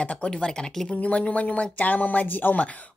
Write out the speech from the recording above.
Ka taa Côte d'Ivoire ka na clip ɲuman ɲuman ɲuman caman ma di aw ma.